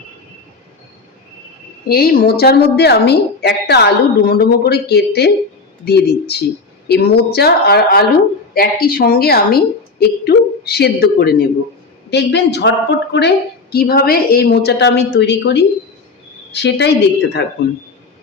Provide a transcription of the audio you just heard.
এই মোচার মধ্যে আমি একটা আলু ডুমো ডুমো করে কেটে দিয়ে দিচ্ছি। এই মোচা আর আলু একই সঙ্গে আমি একটু সেদ্ধ করে নেব। দেখবেন ঝটপট করে কিভাবে এই মোচাটা আমি তৈরি করি সেটাই দেখতে থাকুন।